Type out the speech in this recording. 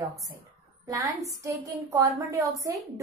Dioxide. Plants take in carbon dioxide.